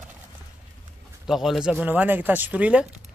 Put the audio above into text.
Xudo xohlasa buni vannaga tashib turinglar.